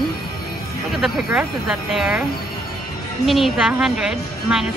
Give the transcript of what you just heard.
Look at the progressives up there. Minis 100, minus.